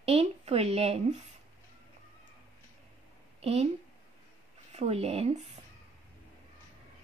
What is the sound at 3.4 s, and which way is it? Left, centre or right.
Speech, right.